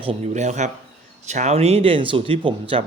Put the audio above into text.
ผมอยู่แล้วครับ เช้านี้เด่นสุดที่ผมจับ